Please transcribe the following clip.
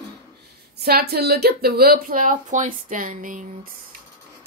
Time to look at the real playoff point standings.